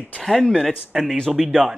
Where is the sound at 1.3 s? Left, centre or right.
Centre.